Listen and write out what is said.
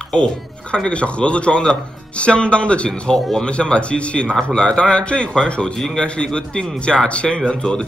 哦，看这个小盒子装的相当的紧凑。我们先把机器拿出来。当然，这款手机应该是一个定价1000元左右的。